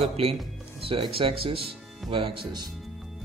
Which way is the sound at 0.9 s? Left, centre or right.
Right.